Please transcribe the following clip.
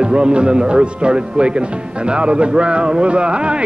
Rumbling and the earth started quaking, and out of the ground with a high.